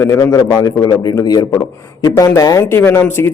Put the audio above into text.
நிரந்தர பாதிப்புகள் அப்படின்றது ஏற்படும். இப்போ அந்த ஆன்டிவெனம் சிகிச்சை.